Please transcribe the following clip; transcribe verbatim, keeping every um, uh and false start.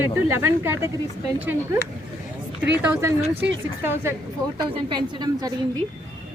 Eleven categories పెన్షన్కు three thousand నుంచి six thousand four thousand పెంచడం జరిగింది.